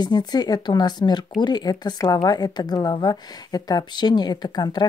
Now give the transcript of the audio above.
Близнецы – это у нас Меркурий, это слова, это голова, это общение, это контракт.